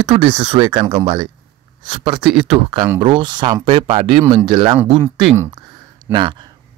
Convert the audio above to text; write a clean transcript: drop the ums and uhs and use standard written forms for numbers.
Itu disesuaikan kembali. Seperti itu Kang Bro, sampai padi menjelang bunting. Nah,